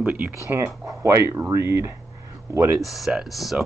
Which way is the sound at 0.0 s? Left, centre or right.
Right.